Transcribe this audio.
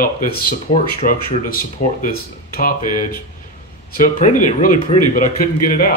This support structure to support this top edge. So it printed it really pretty, but I couldn't get it out.